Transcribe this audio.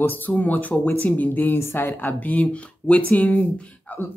Was too much for wetin been dey inside, abi wetin.